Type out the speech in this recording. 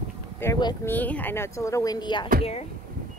Bear with me. I know it's a little windy out here.